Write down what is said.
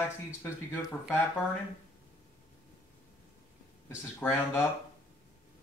Flaxseed's supposed to be good for fat burning. This is ground up.